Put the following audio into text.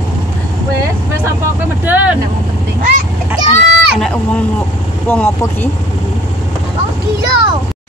Wes, wes apa kowe medun? Nek wong penting. Enek wong apa ki? Wong gila.